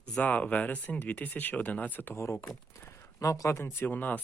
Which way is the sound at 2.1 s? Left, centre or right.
Left.